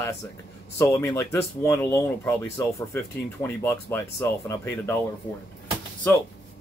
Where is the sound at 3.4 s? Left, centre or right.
Centre.